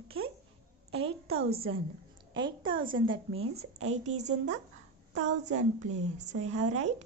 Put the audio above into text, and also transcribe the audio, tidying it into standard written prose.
Okay, 8,000. 8,000, that means 8 is in the thousand place. So you have write.